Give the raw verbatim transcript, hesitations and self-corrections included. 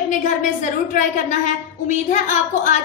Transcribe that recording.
अपने घर में जरूर ट्राई करना है। उम्मीद है आपको आज।